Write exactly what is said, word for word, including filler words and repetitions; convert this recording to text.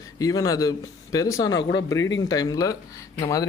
Even அது பெருசானா கூட breeding டைமில் இந்த மாதிரி.